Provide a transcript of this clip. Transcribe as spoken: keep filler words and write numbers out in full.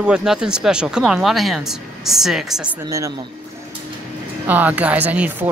Worth nothing special. Come on, a lot of hands. Six, that's the minimum. Ah, oh, guys, I need four.